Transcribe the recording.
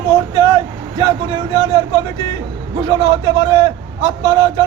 মুহূর্তে যে কোনো ইউনিয়নের কমিটি ঘোষণা হতে পারে। আপনারা।